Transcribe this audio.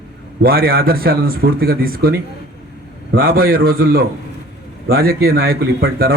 వారి ఆదర్శాలను స్ఫూర్తిగా తీసుకొని రాబోయే రోజుల్లో రాజకీయ నాయకులు ఇప్పటి తరం.